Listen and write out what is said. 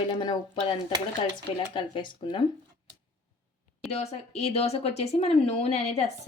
ఇలా మన ఉప్పు అదంతా కూడా కలిసిపోయేలా కలిపేసుకుందాం. ఈ దోశకు వచ్చేసి మనం నూనె అనేది అస్సలు.